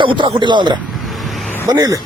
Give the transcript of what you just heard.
ಉತ್ತರ ಕೊಟ್ಟಿಲ್ಲ ಅಂದ್ರೆ ಬನ್ನಿ ಇಲ್ಲಿ.